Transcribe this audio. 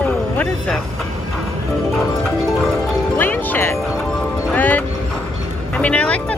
What is this? Blanchet. Good. I mean, I like the